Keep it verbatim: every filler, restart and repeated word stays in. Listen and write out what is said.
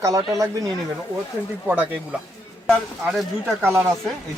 কালারটা লাগবে নিয়ে নেবেন, অথেন্টিক প্রোডাক্ট এগুলা। আর আরে দুইটা কালার আছে। এই।